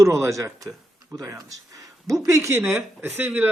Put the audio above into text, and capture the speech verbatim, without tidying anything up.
Olacaktı. Bu da yanlış. Bu peki ne? E sevgili